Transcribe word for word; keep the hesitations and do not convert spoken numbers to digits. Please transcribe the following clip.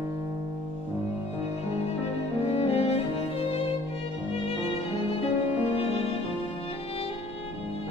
(no speech)